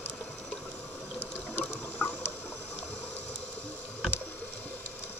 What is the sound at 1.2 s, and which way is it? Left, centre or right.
Water, left.